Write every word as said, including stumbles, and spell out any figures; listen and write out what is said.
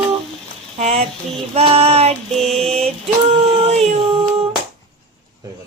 Happy birthday to you.